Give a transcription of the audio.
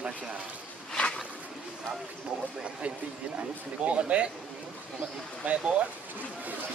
បោអត់បែ22ទៀតអានោះ បោអត់បែបែបោ។